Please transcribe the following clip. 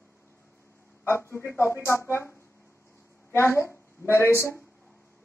अब चूंकि टॉपिक आपका क्या है, नरेशन।